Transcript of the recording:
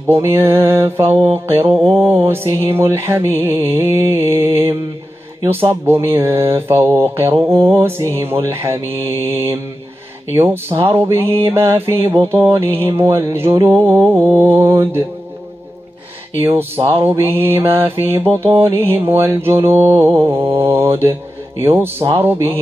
من فوق رؤوسهم الحميم. يصب من فوق رؤوسهم الحميم. يصهر به ما في بطونهم والجلود. يصهر به ما في بطونهم والجلود. يصهر به.